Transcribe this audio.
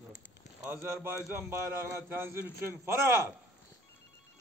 Azərbaycan bayrağına tənzim üçün fərahət!